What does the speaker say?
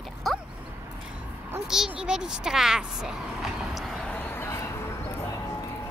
Um und gehen über die Straße.